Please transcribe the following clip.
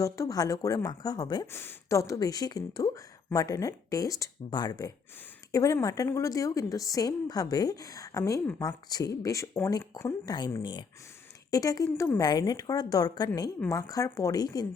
যত ভালো করে মাখা হবে তত বেশি কিন্তু মাটনের টেস্ট বাড়বে। এবারে মাটনগুলো দিয়েও কিন্তু সেমভাবে আমি মাখছি বেশ অনেকক্ষণ টাইম নিয়ে। এটা কিন্তু ম্যারিনেট করার দরকার নেই, মাখার পরেই কিন্তু।